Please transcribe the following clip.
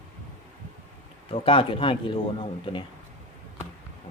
ตัว 9.5 กิโลนะผมตัวเนี้ย